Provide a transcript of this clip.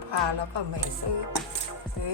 ผ้าเราก็ไม่ซื้อ